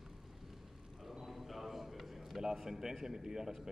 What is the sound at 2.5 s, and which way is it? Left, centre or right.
Speech, centre.